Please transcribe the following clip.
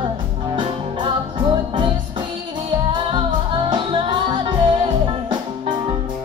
How could this be the hour of my death?